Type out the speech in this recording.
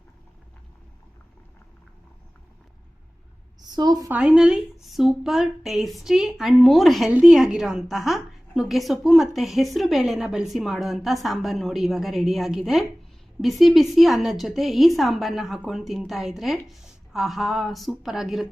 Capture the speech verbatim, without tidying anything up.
So finally super tasty and more healthy ಆಗಿರೋಂತಹ ನುಗ್ಗೆ ಸೊಪ್ಪು ಮತ್ತು ಹೆಸರು ಬೇಳೆನ ಬಳಸಿ ಮಾಡುವಂಥ ಸಾಂಬಾರು ನೋಡಿ ಇವಾಗ ರೆಡಿಯಾಗಿದೆ. ಬಿಸಿ ಬಿಸಿ ಅನ್ನದ ಜೊತೆ ಈ ಸಾಂಬಾರನ್ನ ಹಾಕೊಂಡು ತಿಂತಾ ಇದ್ದರೆ ಆಹಾ, ಸೂಪರ್ ಆಗಿರುತ್ತೆ.